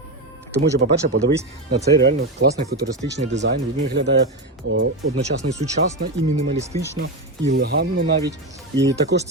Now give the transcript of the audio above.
Тому що, по-перше, подивись на цей реально класний футуристичний дизайн. Він виглядає одночасно і сучасно, і мінімалістично, і елегантно навіть. І також.